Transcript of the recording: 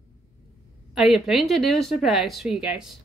I have plenty little surprise for you guys.